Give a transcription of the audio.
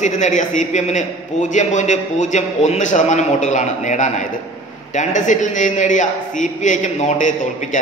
Seat നേടിയ CPM-ന് 0.01% വോട്ടുകളാണ് നേടാനായത്. 2 സീറ്റിൽ ജയം നേടിയ CPIക്കും നോട്ടയെ തോൽപ്പിക്കാൻ.